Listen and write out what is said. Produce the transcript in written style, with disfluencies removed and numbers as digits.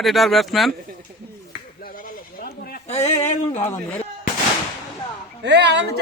এটার ব্যাটসম্যান।